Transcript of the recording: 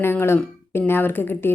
ങ്ങളും പിന്നെ അവർക്ക് കിട്ടിയ.